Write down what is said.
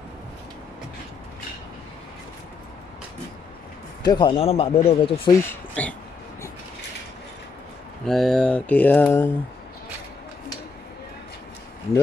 Trước khỏi nó bảo đưa đồ về châu Phi. Này, cái nước.